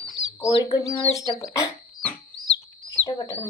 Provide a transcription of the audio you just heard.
കോഴിക്കുഞ്ഞുങ്ങളെ ഇഷ്ടപ്പെട്ട.